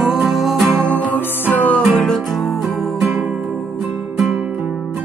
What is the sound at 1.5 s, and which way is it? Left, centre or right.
Music, left.